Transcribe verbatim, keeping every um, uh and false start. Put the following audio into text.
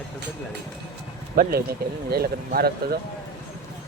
બદલાવી નાખે એમ એટલે મારે તો જો.